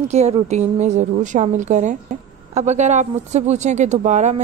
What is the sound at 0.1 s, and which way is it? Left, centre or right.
Speech, right.